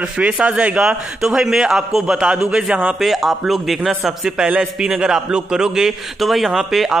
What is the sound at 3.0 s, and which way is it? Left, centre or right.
A man's voice, centre.